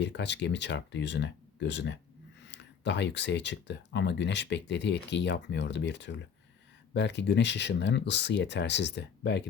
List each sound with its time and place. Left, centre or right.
0.0 s speech: left